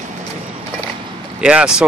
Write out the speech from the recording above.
Yeah, so